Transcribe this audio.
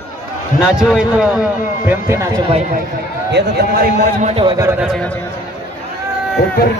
નાચવું હોય તો પ્રેમથી નાચો ભાઈ, એ તો તમારી મોજ માટે વગાડતા છે. ઉપર.